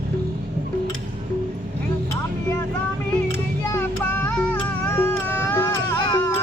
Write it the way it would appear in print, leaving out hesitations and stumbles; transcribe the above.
சாமியே சாமி ஐயப்பா.